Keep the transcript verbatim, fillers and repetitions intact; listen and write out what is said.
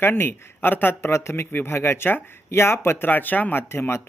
अर्थात प्राथमिक विभागाच्या या पत्राच्या माध्यमातून.